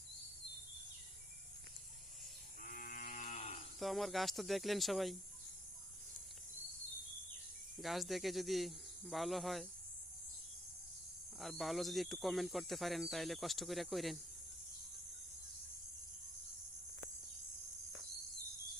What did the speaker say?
তো আমার গাছ তো দেখলেন সবাই, গাছ দেখে যদি ভালো হয় আর ভালো যদি একটু কমেন্ট করতে পারেন তাহলে কষ্ট করে কইরেন।